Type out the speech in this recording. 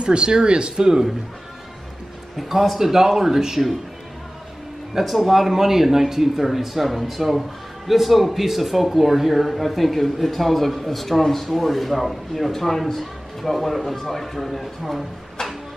For serious food, it cost $1 to shoot. That's a lot of money in 1937. So this little piece of folklore here, I think it tells a strong story about, you know, times, about what it was like during that time.